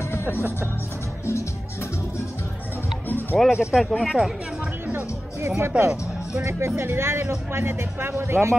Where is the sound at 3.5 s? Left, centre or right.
Centre.